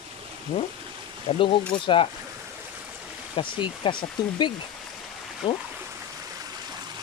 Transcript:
Kadungog mo sa kasika sa tubig.